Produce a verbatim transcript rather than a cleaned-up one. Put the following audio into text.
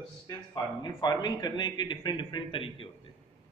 Subsistence farming, farming करने के different different तरीके होते हैं।